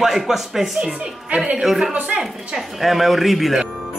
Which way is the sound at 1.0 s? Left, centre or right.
Right.